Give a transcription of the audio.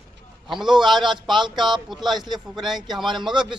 हम लोग आज राज्यपाल का पुतला इसलिए फूक रहे हैं कि हमारे मगध।